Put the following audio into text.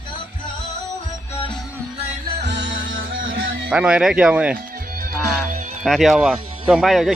มาหน่อยได้เที่ยวไหม หาเที่ยววะช่วงบ่ายจะ